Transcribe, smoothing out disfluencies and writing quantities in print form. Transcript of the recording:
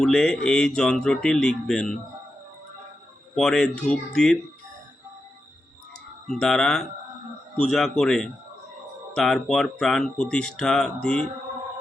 তুলে এই যন্ত্রটি লিখবেন। পরে ধূপদীপ দ্বারা পূজা করে তারপর প্রাণ প্রতিষ্ঠাদি।